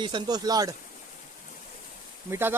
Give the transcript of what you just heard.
संतोष लाड मिठाचा.